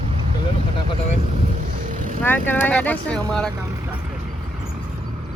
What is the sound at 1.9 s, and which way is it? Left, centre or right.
Vehicle, right.